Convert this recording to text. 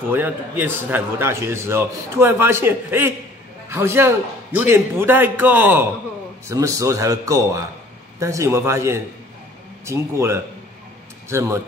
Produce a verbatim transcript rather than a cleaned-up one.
我要念史坦福大学的时候，突然发现，哎，好像有点不太够，什么时候才会够啊？但是有没有发现，经过了这么